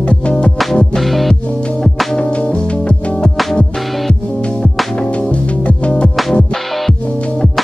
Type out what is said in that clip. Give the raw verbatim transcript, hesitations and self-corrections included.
(no speech)